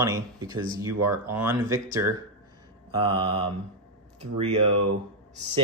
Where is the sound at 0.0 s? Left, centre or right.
Centre.